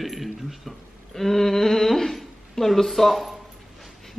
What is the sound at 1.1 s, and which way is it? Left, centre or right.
Speech, centre.